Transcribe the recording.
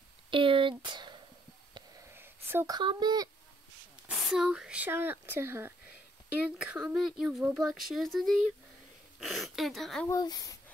And so comment, so shout out to her. And comment your Roblox username, and I will.